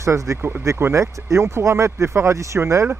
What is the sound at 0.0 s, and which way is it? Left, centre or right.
Speech, right.